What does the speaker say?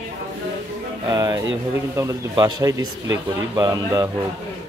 এইভাবে কিন্তু আমরা যদি বাসায় ডিসপ্লে করি, বারান্দা হোক।